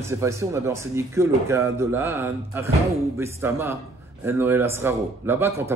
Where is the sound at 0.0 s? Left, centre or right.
Centre.